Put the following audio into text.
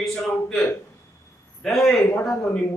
கீசெல்லாம் விட்டு, டேய் வாடாங்க நீ.